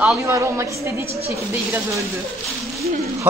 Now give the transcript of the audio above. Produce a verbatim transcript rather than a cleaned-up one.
Alyuvar olmak istediği için çekirdeği biraz öldü.